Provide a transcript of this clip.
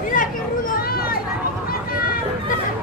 Mira qué rudo.